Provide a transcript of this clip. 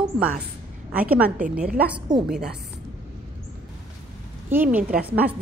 Más. Hay que mantenerlas húmedas. Y mientras más